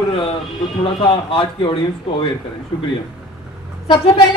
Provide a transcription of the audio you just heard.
तो थोड़ा सा आज की ऑडियंस को अवेयर करें। शुक्रिया। सबसे पहले।